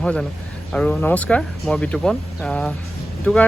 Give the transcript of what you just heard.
নহয় জানো? আৰু নমস্কাৰ, মই বিতুপন। এইটো কাৰণে।